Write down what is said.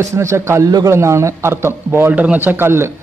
എന്ന് വെച്ചാൽ കല്ലുകൾ എന്നാണ് അർത്ഥം. ബോൾഡർ എന്ന് വെച്ചാൽ കല്ല്.